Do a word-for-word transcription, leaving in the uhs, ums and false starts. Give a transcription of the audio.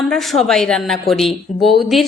আমরা সবাই রান্না করি। বৌদির।